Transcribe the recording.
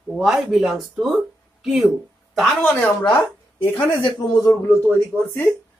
Y belongs to Q। তার মানে আমরা এখানে যে ক্রমজোড়গুলো তৈরি করছি,